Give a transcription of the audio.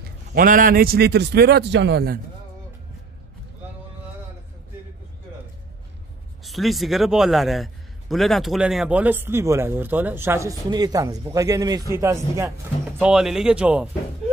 Onalar necha litr sut beryapti jonivorlar? Ular onalari hali 40 litr sut beradi. Sutli sigiri bolalari. Bulardan tug'iladigan bola sutli bo'ladi, o'rtoqlar. O'shaning uchun sutini aytamiz. Buqaga nima sut aytasiz degan savolinglarga javob.